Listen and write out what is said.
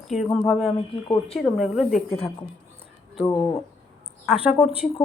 কীরকমভাবে আমি কি করছি তোমরা এগুলো দেখতে থাকো। তো আশা করছি খুব।